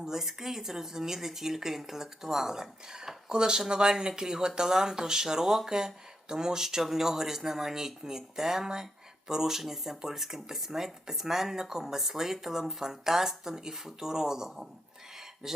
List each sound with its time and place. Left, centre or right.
0.0 s speech: centre